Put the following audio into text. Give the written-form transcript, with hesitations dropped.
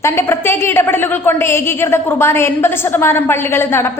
തന്റെ പ്രത്യേക ഇടപെടലുകൾ കൊണ്ട് ഏകീകൃത കുർബാന 80% പള്ളികളിൽ.